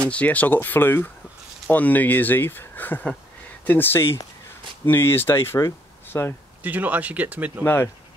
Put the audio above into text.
Yes, I got flu on New Year's Eve. Didn't see New Year's Day through, so. Did you not actually get to midnight? No.